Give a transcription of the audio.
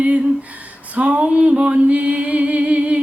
성모님.